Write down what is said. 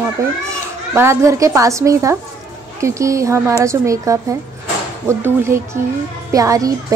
वहाँ पे बारात घर के पास में ही था, क्योंकि हमारा जो मेकअप है वो दूल्हे की प्यारी।